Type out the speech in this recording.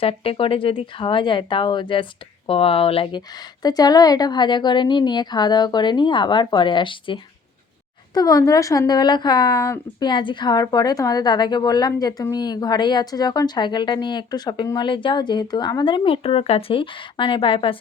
চারটে করে যদি খাওয়া যায় তাও জাস্ট ওয়াও লাগে। তো চলো এটা ভাজা করে নিই, নিয়ে খাওয়া দাওয়া করে নিই, আবার পরে আসছি। তো বন্ধুরা, সন্ধ্যেবেলা পেঁয়াজি খাওয়ার পরে তোমাদের দাদাকে বললাম যে তুমি ঘরেই আছো যখন, সাইকেলটা নিয়ে একটু শপিং মলে যাও, যেহেতু আমাদের মেট্রোর কাছেই, মানে বাইপাসের।